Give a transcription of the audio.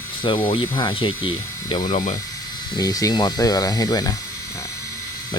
Servo 25 KG เดี๋ยวเรามา มี sync มอเตอร์อะไรให้ด้วยนะ